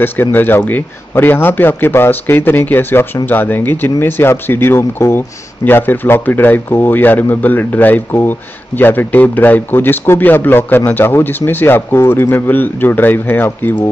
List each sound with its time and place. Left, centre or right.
0.0 s a man's voice: left